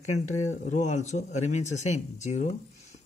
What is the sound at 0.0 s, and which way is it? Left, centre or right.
Speech, left.